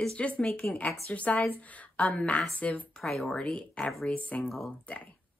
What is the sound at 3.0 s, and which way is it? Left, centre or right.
A woman's voice, centre.